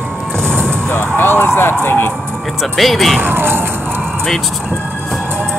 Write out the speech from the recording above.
The hell is that thingy? It's a baby! Mage.